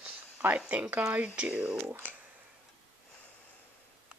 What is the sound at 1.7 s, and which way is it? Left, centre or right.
Speech, right.